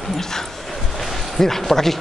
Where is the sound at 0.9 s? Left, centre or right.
Centre.